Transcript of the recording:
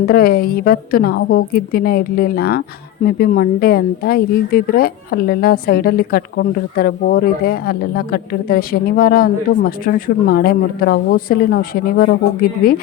ಅಂದರೆ ಇವತ್ತು ನಾವು ಹೋಗಿದ್ದ ದಿನ ಇರಲಿಲ್ಲ, may be Monday ಅಂತ. ಇಲ್ದಿದ್ರೆ ಅಲ್ಲೆಲ್ಲ ಸೈಡಲ್ಲಿ ಕಟ್ಕೊಂಡಿರ್ತಾರೆ, ಬೋರ್ ಇದೆ, ಅಲ್ಲೆಲ್ಲ ಕಟ್ಟಿರ್ತಾರೆ. ಶನಿವಾರ ಅಂತೂ must and should ಮಾಡೇ ಮಾಡ್ತಾರೆ. ಹೋದ್ಸಲಿ ನಾವು ಶನಿವಾರ ಹೋಗಿದ್ವಿ.